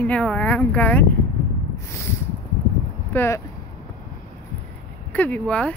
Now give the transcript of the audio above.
You know where I'm going, but could be worse.